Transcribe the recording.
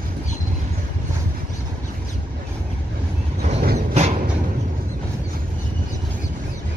(no speech)